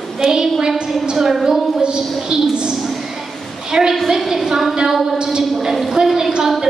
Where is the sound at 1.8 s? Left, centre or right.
Right.